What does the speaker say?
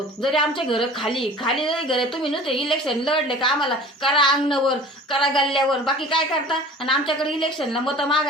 जरी आमचे घरं खाली खाली जरी घरे, तुम्ही नुसते इलेक्शन लढले का आम्हाला करा अंगणावर, करा गल्ल्यावर, बाकी काय करता? आणि आमच्याकडे इलेक्शनला मतं मागा.